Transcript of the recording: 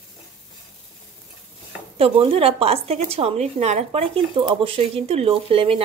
তো বন্ধুরা, 5 থেকে 6 মিনিট নাড়ার পরে কিন্তু অবশ্যই কিন্তু লো ফ্লেমে।